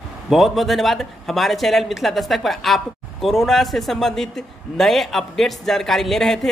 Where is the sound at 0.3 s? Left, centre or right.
Centre.